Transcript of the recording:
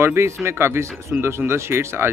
और भी इसमें काफ़ी सुंदर सुंदर शेड्स आज।